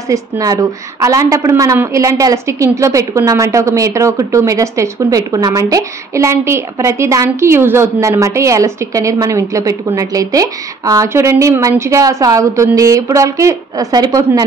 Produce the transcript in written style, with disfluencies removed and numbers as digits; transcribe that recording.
ఇస్తున్నారు. అలాంటప్పుడు మనం ఇలాంటి ఎలాస్టిక్ ఇంట్లో పెట్టుకున్నామంటే 1 మీటర్ ఒక 2 మీటర్స్ తెచ్చుకుని పెట్టుకున్నామంటే ఇలాంటి ప్రతి దానికి యూజ్ అవుతుంది అనమాట. ఈ ఎలాస్టిక్ అనేది మనం ఇంట్లో పెట్టుకున్నట్లయితే చూడండి మంచిగా సాగుతుంది, ఇప్పుడు వాళ్ళకి సరిపోతుంది.